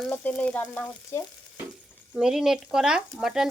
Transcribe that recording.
তেলেই রান্না হচ্ছে। মেরিনেট করা মাটন।